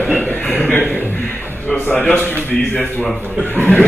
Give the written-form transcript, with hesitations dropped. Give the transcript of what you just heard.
So, sir, just choose the easiest one for you.